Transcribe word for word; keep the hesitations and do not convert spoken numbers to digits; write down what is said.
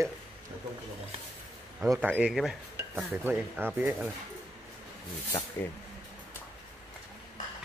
เอาเราตักเองใช่ไหมตักใส่ถ้วยเองเอาพี่เอ๊ะอะไร นี่ตักเอง